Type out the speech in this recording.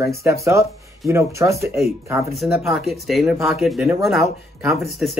Steps up, you know, trust it. Hey, confidence in that pocket, stay in the pocket, didn't run out. Confidence to stay.